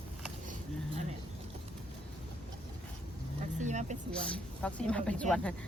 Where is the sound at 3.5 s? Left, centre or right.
Centre.